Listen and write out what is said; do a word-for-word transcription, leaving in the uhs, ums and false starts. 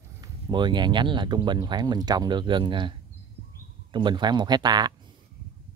mười ngàn nhánh là trung bình khoảng mình trồng được gần trung bình khoảng một hecta.